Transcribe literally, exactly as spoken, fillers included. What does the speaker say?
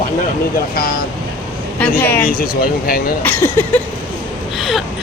รรค์นะมีแต่ราคา แพงๆ ดีสวยๆแพงๆนั่นน่ะ